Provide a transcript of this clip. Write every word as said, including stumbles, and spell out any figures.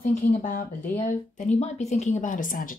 Thinking about a Leo, then you might be thinking about a Sagittarius.